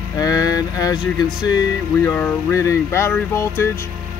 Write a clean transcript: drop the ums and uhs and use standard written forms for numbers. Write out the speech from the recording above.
And as you can see, we are reading battery voltage.